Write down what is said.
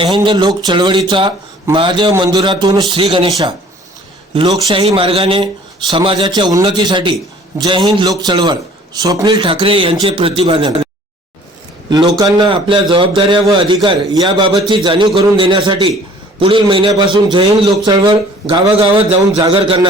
हिंद लोक चळवळीचा महादेव मंदिरातून श्री गणेशा. लोकशाही मार्गाने समाजाच्या उन्नतीसाठी जय हिंद लोक चळवळ, स्वप्नील ठाकरे यांचे प्रतिपादन. लोकांना आपल्या जबाबदाऱ्या व अधिकार याबाबतची जाणीव करून देण्यासाठी पुढील महिन्यापासून जय हिंद लोक चळवळ गावागावात जाऊन जागर करणार.